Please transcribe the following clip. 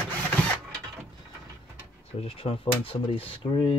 So just try and find some of these screws.